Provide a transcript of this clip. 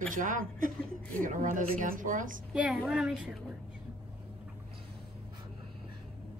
Good job. You gonna run it again for us? Yeah, I want to make sure it works.